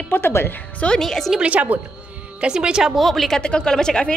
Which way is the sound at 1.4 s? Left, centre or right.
Right.